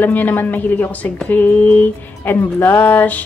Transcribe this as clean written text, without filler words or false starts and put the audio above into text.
Alam niyo naman, mahilig ako sa gray and blush.